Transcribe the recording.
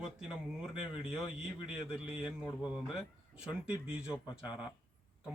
ಇವತ್ತಿನ ಮೂರನೇ ವಿಡಿಯೋ. ಈ ವಿಡಿಯೋದಲ್ಲಿ ಏನು ನೋಡ್ಬೋದು ಅಂದರೆ ಶುಂಠಿ ಬೀಜೋಪಚಾರ.